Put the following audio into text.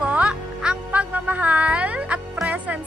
Po ang pagmamahal at presence.